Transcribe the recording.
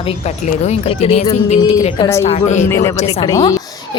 పెట్టలేదు. ఇంకా తినేసి ఇంటికి రిటర్న్ స్టార్ట్ అయితే వచ్చేసాము.